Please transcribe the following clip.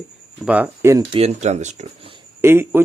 বা NPN transistor. ওই।